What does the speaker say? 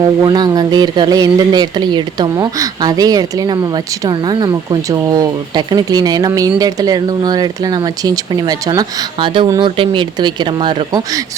ஒவ்வொன்றும் அங்கங்கே இருக்கிறதுல எந்தெந்த இடத்துல எடுத்தோமோ அதே இடத்துல நம்ம வச்சிட்டோம்னா நம்ம கொஞ்சம் டக்குன்னு க்ளீன் ஆகிடும். நம்ம இந்த இடத்துல இருந்து இன்னொரு இடத்துல நம்ம சேஞ்ச் பண்ணி வச்சோன்னா அதை இன்னொரு டைம் எடுத்து வைக்கிற மாதிரி இருக்கும்.